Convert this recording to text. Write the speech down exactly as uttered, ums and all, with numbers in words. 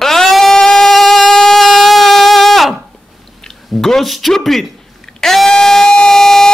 Ah! Go stupid.